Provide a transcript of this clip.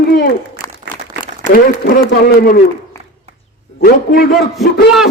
हे खरं चाललंय म्हणून. गोकुळ जर चुकला.